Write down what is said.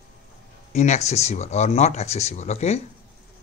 Inaccessible or not accessible. Okay.